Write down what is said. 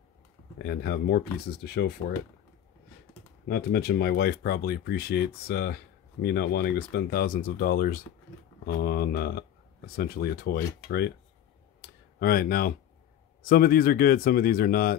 and have more pieces to show for it. Not to mention my wife probably appreciates me not wanting to spend thousands of dollars on essentially a toy, right? All right, now, some of these are good, some of these are not.